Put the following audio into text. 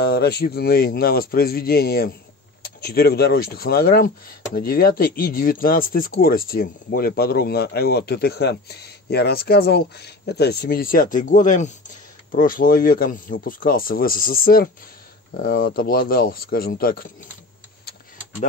Рассчитанный на воспроизведение четырехдорожных фонограмм на 9 и 19 скорости. Более подробно о его ТТХ я рассказывал. Это 70-е годы прошлого века. Выпускался в СССР. Вот, обладал, скажем так,